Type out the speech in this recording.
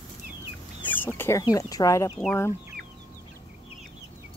Still carrying that dried up worm.